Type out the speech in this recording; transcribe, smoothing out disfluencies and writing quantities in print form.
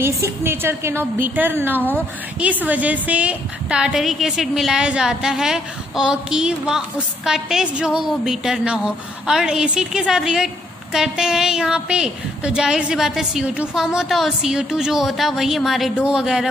Basic nature के ना, beater ना हो, इस वजह से टार्टरिक एसिड मिलाया जाता है और कि वह उसका टेस्ट जो हो वो बीटर ना हो। और एसिड के साथ रिएक्ट करते हैं यहाँ पे तो जाहिर सी बात है CO2 form होता है और CO2 जो होता है वही हमारे डो वगैरह।